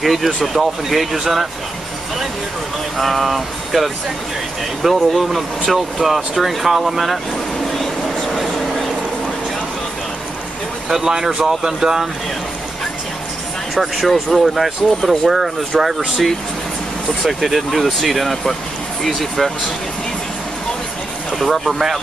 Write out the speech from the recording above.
Gauges, the Dolphin gauges in it. Got a built aluminum tilt steering column in it. Headliner's all been done. Truck shows really nice. A little bit of wear on this driver's seat. Looks like they didn't do the seat in it, but easy fix. But the rubber mat.